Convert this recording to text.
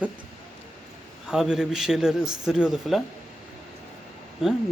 Habire bir şeyler ıstırıyordu falan. Ha?